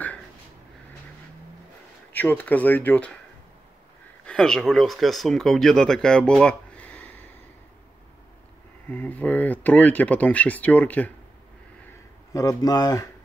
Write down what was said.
Четко зайдет. Жигулевская сумка у деда такая была. В тройке, потом в шестерке. Родная.